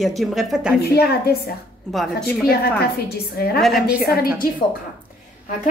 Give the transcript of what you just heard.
تجي مغرفه تاع Cuillère à dessert. Voilà، تجي cuillère à café تجي صغيرة، لا لا، dessert اللي تجي فوقها. هكا.